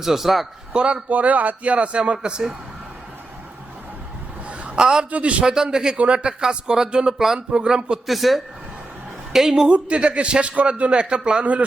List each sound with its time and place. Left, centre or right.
0.0 s a man's voice: centre
0.7 s speech: right
1.1 s a man's voice: right
4.4 s a sound: right
4.8 s a man's voice: centre
5.1 s a man's voice: right
5.7 s a man's voice: centre
8.0 s a man's voice: centre
9.6 s a man's voice: right
10.9 s speech: centre